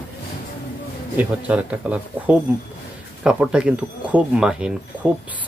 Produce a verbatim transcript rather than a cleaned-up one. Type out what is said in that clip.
এই হচ্ছে আরেকটা কালার। খুব কাপড়টা কিন্তু খুব মাহিন, খুব।